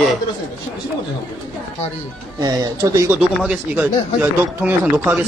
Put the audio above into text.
예. 신고 좀. 예. 저도 이거 녹음하겠습니다. 이거 네, 동영상 녹화하겠습니다.